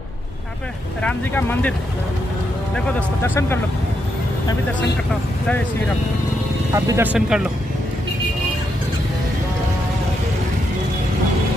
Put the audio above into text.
यहाँ पे राम जी का मंदिर देखो दोस्तों, दर्शन कर लो। मैं भी दर्शन करता हूँ। जय श्री राम। आप भी दर्शन कर लो।